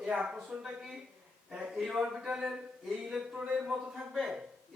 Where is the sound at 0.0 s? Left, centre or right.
Centre.